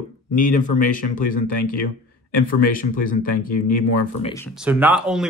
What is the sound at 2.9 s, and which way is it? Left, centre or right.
Speech, left.